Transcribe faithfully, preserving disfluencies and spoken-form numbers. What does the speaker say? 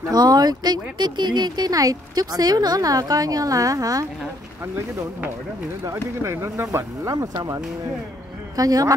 Rồi cái cái cái cái cái này chút xíu nữa là coi như là hả? Anh lấy cái đồ anh thổi đó thì nó đỡ, chứ cái này nó nó bẩn lắm mà sao mà anh. Coi như bánh.